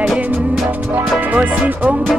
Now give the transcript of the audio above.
På sin onkel.